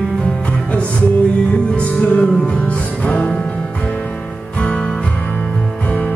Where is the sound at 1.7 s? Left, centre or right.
Left.